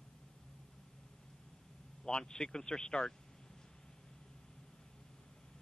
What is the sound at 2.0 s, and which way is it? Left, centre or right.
Speech, centre.